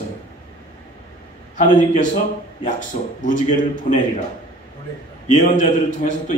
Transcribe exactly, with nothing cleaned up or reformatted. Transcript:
하느님께서 약속, 무지개를 보내리라. 예언자들을 통해서 또.